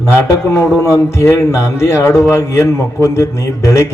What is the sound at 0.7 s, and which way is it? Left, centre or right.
Speech, left.